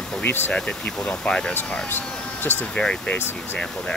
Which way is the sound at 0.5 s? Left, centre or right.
Centre.